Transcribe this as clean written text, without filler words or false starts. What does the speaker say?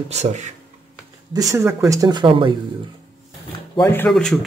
Sir. This is a question from my viewer. While troubleshooting.